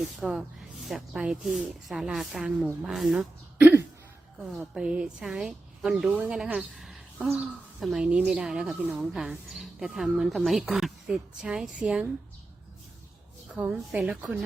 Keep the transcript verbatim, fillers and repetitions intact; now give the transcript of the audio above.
ก็จะไปที่ศาลากลางหมู่บ้านเนาะ ก็ไปใช้มันดูกันนะคะ โอ้สมัยนี้ไม่ได้แล้วค่ะพี่น้องค่ะ แต่ทำเหมือนสมัยก่อนสิทธิ์ใช้เสียง ของแต่ละคน